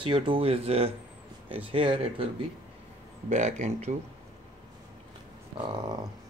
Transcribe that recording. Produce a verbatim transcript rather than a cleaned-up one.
C O two is, uh, is here, it will be back into uh,